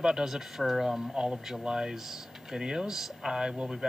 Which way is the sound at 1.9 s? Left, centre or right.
Centre.